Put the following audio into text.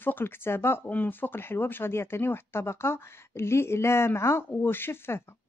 فوق الكتابة ومن فوق الحلوة باش غادي يعطيني واحد الطبقة اللي لامعة وشفافه.